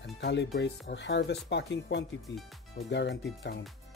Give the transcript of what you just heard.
And calibrates our harvest packing quantity for guaranteed count.